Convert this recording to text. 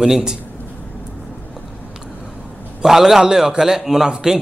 Muminiintii. Waxaa laga hadlay oo kale munaafiqiinta.